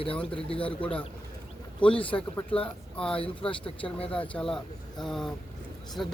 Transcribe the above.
రేవంత్ రెడ్డి గారు కూడా పోలీస్ శాఖ పట్ల ఆ ఇన్ఫ్రాస్ట్రక్చర్ మీద చాలా శ్రద్ధ.